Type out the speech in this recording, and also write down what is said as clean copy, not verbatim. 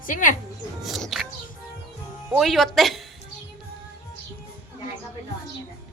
ซิงไง โอ้ยหยดเต็ม ยายก็ไปนอนเนี่ยนะ